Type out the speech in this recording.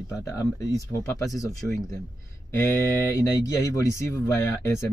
It's for purposes of showing them. Inaingia hivyo, receive via SMS.